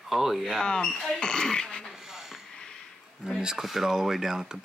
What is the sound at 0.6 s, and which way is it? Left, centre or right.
Speech, centre.